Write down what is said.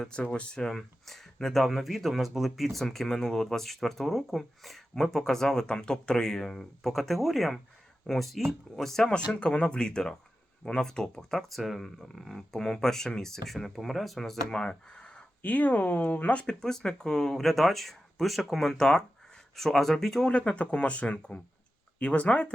Це ось недавно відео. У нас були підсумки минулого 24-го року. Ми показали там топ-3 по категоріям. Ось, і ось ця машинка, вона в лідерах, вона в топах. Так? Це, по-моєму, перше місце, якщо не помиляюсь, вона займає. І наш підписник, глядач, пише коментар, що а зробіть огляд на таку машинку. І ви знаєте,